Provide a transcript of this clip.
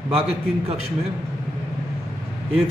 बाकी 3 कक्ष में एक।